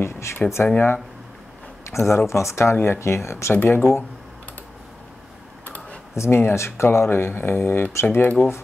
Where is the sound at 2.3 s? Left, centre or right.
Left.